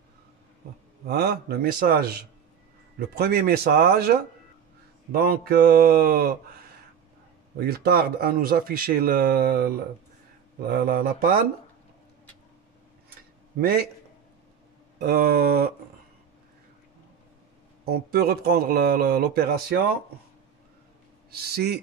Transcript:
Hein, le message, le premier message. Donc, il tarde à nous afficher la panne, mais on peut reprendre l'opération si.